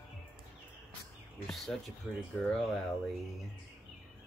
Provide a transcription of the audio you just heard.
You're such a pretty girl, Allie.